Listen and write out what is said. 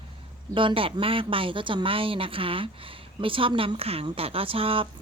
โดนแดดมากใบก็จะไหม้นะคะ ไม่ชอบน้ำขังแต่ก็ชอบ